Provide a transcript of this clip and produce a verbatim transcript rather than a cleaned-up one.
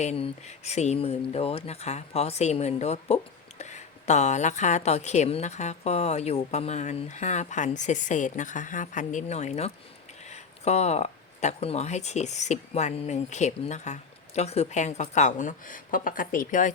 เป็น สี่หมื่น โดสนะคะ พอ สี่หมื่น โดสปุ๊บ ต่อราคาต่อเข็มนะคะ ก็อยู่ประมาณ ห้าพัน เศษๆนะคะ ห้าพัน นิดหน่อยเนาะ ก็แต่คุณหมอให้ฉีด สิบ วัน หนึ่ง เข็มนะคะ ก็คือแพงกว่าเก่าเนาะ เพราะปกติพี่อ้อย